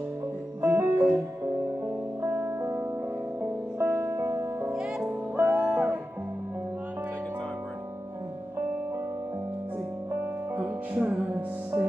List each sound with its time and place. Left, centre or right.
0.6 s music: right
5.7 s music: right
10.5 s music: right